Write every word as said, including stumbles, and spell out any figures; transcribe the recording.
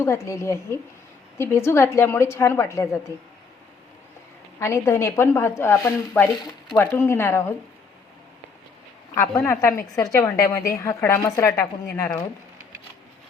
घातलेली आहे. ती भिजू घातल्यामुळे छान वाटल्या जाते. आणि धने पण भाज आपण बारीक वाटून घेणार आहोत. आपण आता मिक्सरच्या भांड्यामध्ये हा खडा मसाला टाकून घेणार आहोत.